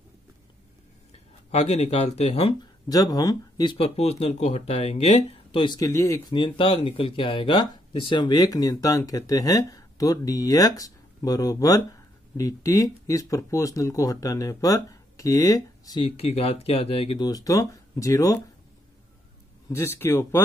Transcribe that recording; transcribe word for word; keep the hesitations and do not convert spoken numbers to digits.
आगे निकालते हैं हम, जब हम इस प्रोपोर्शनल को हटाएंगे तो इसके लिए एक नियतांक निकल के आएगा जिसे हम वेग नियतांक कहते हैं। तो dx बरोबर dt, इस प्रोपोर्शनल को हटाने पर के सी की घात क्या आ जाएगी दोस्तों, जीरो, जिसके ऊपर।